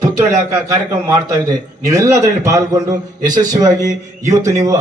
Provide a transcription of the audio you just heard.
ಪುತ್ಥಳಿ ಕಾರ್ಯಕ್ರಮ ಮಾಡ್ತಾ ಇದೆ. ನೀವೆಲ್ಲ ಅದರಲ್ಲಿ ಪಾಲ್ಗೊಂಡು ಯಶಸ್ವಿಯಾಗಿ ಇವತ್ತು ನೀವು.